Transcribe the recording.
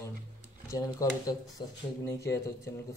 और चैनल को अभी तक सब्सक्राइब नहीं किया है तो चैनल को।